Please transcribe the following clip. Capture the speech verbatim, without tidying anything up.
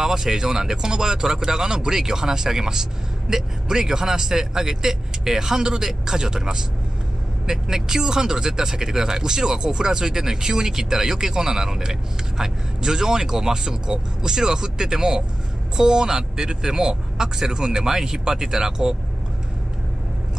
は正常なんで、この場合はトラクター側のブレーキを離してあげます。で、ブレーキを離してあげて、えー、ハンドルで舵を取ります。で、ね、急ハンドル絶対避けてください。後ろがこうふらついてるのに急に切ったら余計こんなになるんでね。はい。徐々にこうまっすぐこう、後ろが振ってても、こうなってるっても、アクセル踏んで前に引っ張っていったら、こう、